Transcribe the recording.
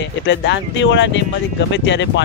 એટલે દાંતીવાડા ડેમમાંથી ગમે ત્યારે પાણી.